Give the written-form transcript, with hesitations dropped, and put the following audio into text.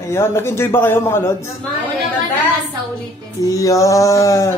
Ayan, nag-enjoy ba kayo mga Lods? Oo naman, sa ulitin. Iyan.